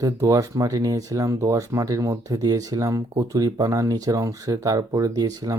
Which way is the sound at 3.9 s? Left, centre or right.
Right.